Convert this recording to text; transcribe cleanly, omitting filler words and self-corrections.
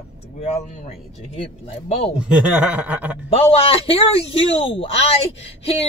We're all in the range. You hear me? Like, Bo. Bo, I hear you. I hear.